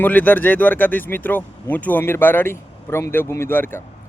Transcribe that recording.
મુરલીધર, જય દ્વારકાધીશ મિત્રો. હું છું અમીર બારાડી ફ્રોમ દેવભૂમિ દ્વારકા.